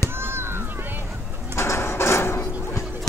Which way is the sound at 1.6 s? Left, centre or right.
Left.